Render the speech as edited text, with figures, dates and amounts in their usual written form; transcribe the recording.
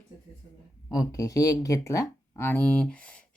Okay, हे एक घेतलं आणि.